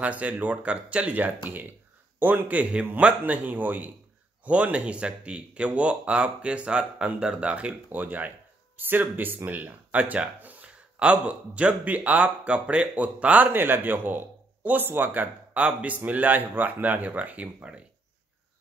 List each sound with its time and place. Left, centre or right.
0.0 s speech: right